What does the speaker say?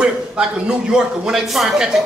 Whip like a New Yorker when they try and catch a.